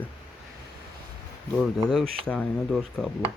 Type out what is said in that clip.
Dördə də 3 tane 4 kablo.